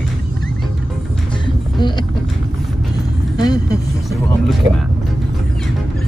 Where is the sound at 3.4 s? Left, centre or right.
Centre.